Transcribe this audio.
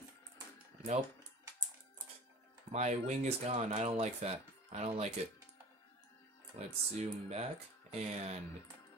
Nope. My wing is gone. I don't like that. I don't like it. Let's zoom back and...